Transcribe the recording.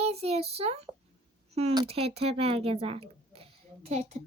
İzliyorsun? TRT belgesel. TRT.